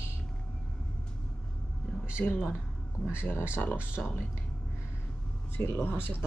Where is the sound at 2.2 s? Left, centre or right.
Left.